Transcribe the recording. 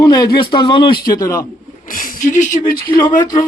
212 teraz. 35 km.